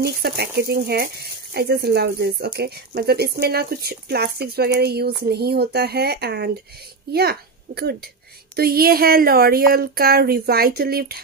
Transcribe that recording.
Unique सा packaging है। I just love this. Okay, मतलब इसमें ना कुछ प्लास्टिक्स वगैरह यूज नहीं होता है एंड या गुड। तो ये है लॉरियल का रिवाइटलिफ्ट।